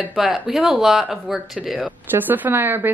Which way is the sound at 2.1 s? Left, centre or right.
Right.